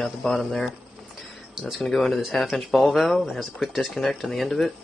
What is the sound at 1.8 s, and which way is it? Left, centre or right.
Speech, centre.